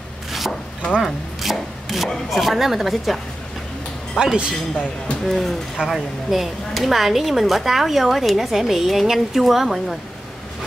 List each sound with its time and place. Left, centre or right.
0.3 s a sound: centre
1.4 s wood: centre
2.0 s speech: centre
4.2 s speech: centre
5.2 s speech: centre